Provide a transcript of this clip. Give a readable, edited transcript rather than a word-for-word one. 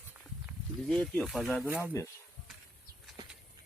Bize yetiyor. Pazardan almıyoruz.